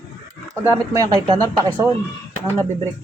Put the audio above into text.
Paggamit mo yan kay Kanor, pakison. Nang nabibreak.